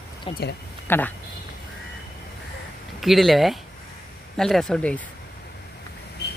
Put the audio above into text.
കാണിച്ചു തരാം. കണ്ടാ, കീടില്ലേ? നല്ല രസമുണ്ട് ഗൈസ്.